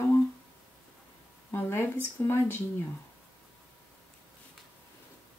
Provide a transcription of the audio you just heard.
Uma leve esfumadinha, ó.